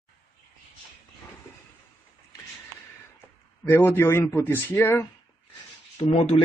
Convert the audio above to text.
The audio input is here to modulate.